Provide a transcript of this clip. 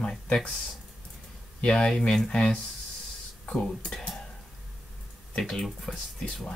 My text yai min s code. Take a look first this one.